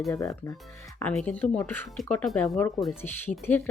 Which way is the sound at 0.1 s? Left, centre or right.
Centre.